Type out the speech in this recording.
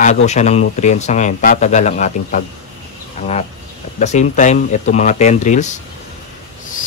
Agaw siya ng nutrients sa ngayon, tatagal ang ating pag-angat. At the same time, itong mga tendrils,